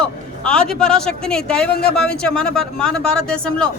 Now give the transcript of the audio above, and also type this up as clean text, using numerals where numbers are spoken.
ఆది పరాశక్తిని దైవంగా భావించే మన భారతదేశంలో.